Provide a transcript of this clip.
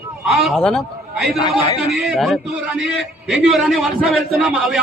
హైదరాబాద్ అని, గుంటూరు అని, బెంగళూరు అని వలస వెళ్తున్నాం. అవి.